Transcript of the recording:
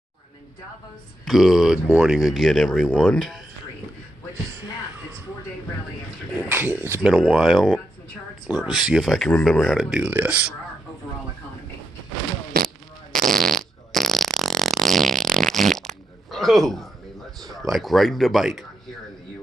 Good morning again, everyone. Okay, it's been a while. Let me see if I can remember how to do this. Oh, like riding a bike.